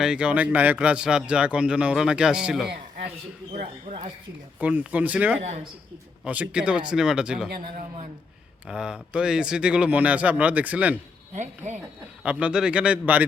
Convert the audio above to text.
নায়িকা, অনেক নায়ক রাজ, রাজ্জাক, অঞ্জনা ওরা নাকি আসছিল। হ্যাঁ, ওরা আসছিল। কোন কোন সিনেমা? অশিক্ষিত সিনেমাটা ছিল। অঞ্জনা রহমান। তো এই স্মৃতিগুলো মনে আছে, আপনারা দেখছিলেন? হ্যাঁ হ্যাঁ। আপনাদের এখানে বাড়ি।